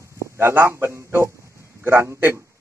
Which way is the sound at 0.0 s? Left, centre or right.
Right.